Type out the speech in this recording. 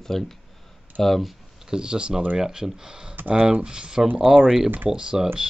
Think, because it's just another reaction. From re import search.